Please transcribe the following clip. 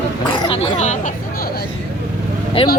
এই।